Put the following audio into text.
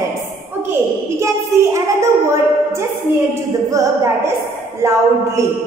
Okay, you can see another word just near to the verb, that is loudly.